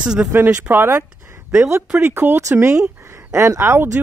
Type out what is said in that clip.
This is the finished product. They look pretty cool to me, and I will do